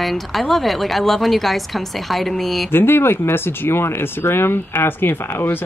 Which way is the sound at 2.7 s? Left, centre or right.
Left.